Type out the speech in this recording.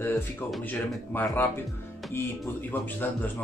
Fica ligeiramente mais rápido e vamos dando as